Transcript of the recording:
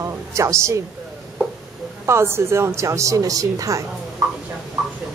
侥幸，抱持这种侥幸的心态。